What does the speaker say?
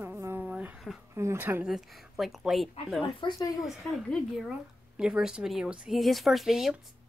I don't know what time is this. It's like late though. Actually, my first video was kind of good, Gira. Your first video was his first video.